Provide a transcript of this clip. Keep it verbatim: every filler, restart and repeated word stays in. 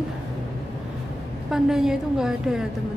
Pandanya itu nggak ada ya teman.